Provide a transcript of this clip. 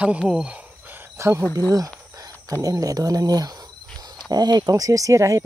Khanghu bil kan en leh dawn a ni. Hei kawng sir sirah hei.